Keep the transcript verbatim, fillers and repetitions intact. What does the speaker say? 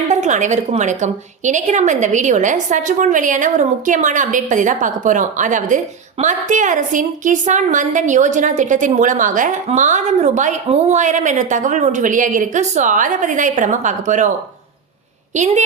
நண்பர்கள் அனைவருக்கும் வணக்கம். இன்னைக்கு நம்ம இந்த வீடியோல சற்று முன் வெளியான ஒரு முக்கியமான அப்டேட் பத்தி தான் பார்க்க போறோம். அதாவது மத்திய அரசின் கிசான் மன்தன் யோஜனா திட்டத்தின் மூலமாக மாதம் ரூபாய் மூவாயிரம் என்ற தகவல் ஒன்று வெளியாகி இருக்கு. ஸோ அதை பத்தி தான் இப்ப நம்ம பார்க்க போறோம். இந்திய.